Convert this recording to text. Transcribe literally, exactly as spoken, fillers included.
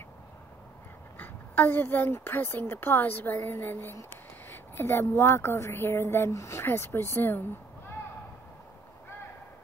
Other than pressing the pause button and then, and then walk over here and then press resume.